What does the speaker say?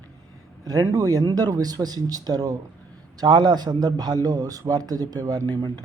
రెండు, ఎందరు విశ్వసించుతారో. చాలా సందర్భాల్లో సువార్త చెప్పేవారిని ఏమంటారు?